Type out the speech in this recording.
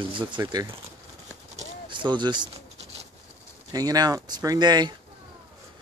It looks like they're still just hanging out. Spring day.